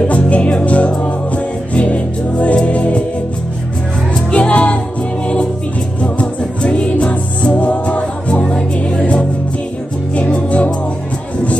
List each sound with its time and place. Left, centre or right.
0.1 s music: left
4.3 s music: left
6.0 s music: left